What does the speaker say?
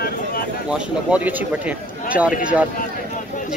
माशाल्लाह बहुत ही अच्छी पट्ठे हैं, चार की चार।